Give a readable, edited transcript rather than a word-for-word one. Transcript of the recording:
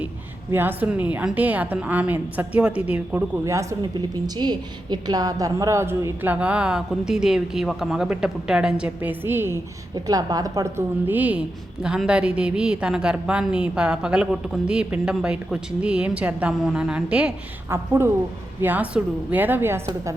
వ్యాసుడిని అంటే అతను ఆమె సత్యవతీదేవి కొడుకు వ్యాసుడిని పిలిపించి ఇట్లా ధర్మరాజు ఇట్లాగా కుంతీదేవికి ఒక మగబిడ్డ పుట్టాడని చెప్పేసి ఇట్లా బాధపడుతూ ఉంది గాంధారీదేవి, తన గర్భాన్ని పగలగొట్టుకుంది, పిండం బయటకు వచ్చింది, ఏం చేద్దాము అని అంటే అప్పుడు వ్యాసుడు వేదవ్యాసుడు కదా.